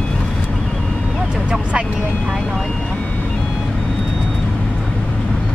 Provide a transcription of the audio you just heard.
Đúng là kiểu trong xanh như anh Thái nói.